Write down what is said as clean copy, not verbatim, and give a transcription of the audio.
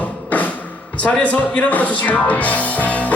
자리에서 일어나 주시면.